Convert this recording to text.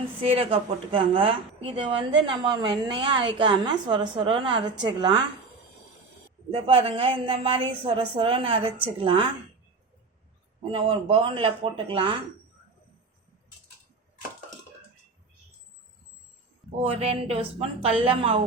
சீரகம் போட்டுக்கோங்க. இதை வந்து நம்ம மென்னையாக அரைக்காமல் சொர சொரன்னு அரைச்சிக்கலாம். இதை பாருங்கள், இந்த மாதிரி சொர சொரன்னு அரைச்சிக்கலாம். இன்னும் ஒரு பவுனில் போட்டுக்கலாம். ஒரு 2 ஸ்பூன் கடல மாவு.